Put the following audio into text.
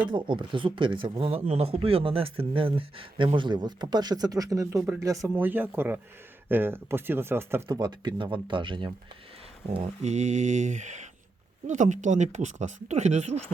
Два оберти, зупиниться. Воно, ну, на ходу його нанести неможливо. По-перше, це трошки недобре для самого якора. Постійно треба стартувати під навантаженням. О, і, ну, там плавний пуск у нас. Трохи незручно.